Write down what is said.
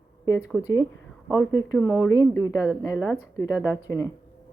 পেঁয়াজ কুচি, অল্প একটু মৌরি, 2টা এলাচ, 2টা দারচিনি।